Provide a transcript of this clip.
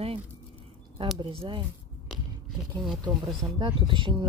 Обрезаем таким вот образом, да, тут еще немножко.